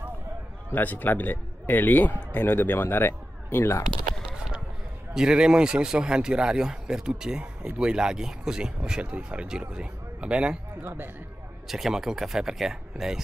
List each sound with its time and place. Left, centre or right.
0.7 s a man's voice: left
5.1 s a man's voice: centre
11.6 s a man's voice: centre